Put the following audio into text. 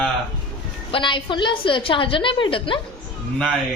पण आयफोनला चार्जर नाही भेटत ना? नाही.